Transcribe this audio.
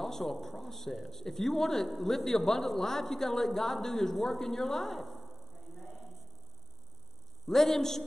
Also a process. If you want to live the abundant life, you got to let God do His work in your life. Amen. Let Him